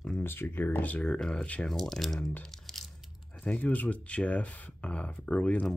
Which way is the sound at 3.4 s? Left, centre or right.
Left.